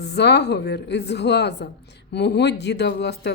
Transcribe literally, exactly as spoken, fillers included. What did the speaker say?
Заговір із глаза мого діда.